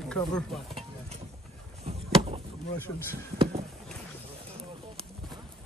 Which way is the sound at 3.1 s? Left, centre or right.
Centre.